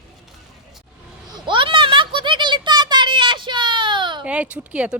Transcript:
ও মামা, কোথায় গেলি? তাড়াতাড়ি আসো। এই ছুটকি, এত।